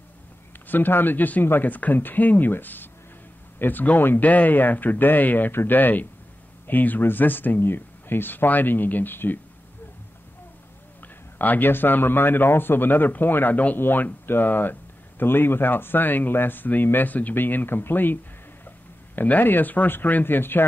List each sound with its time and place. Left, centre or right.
0.7 s speech: left
11.3 s a man's voice: left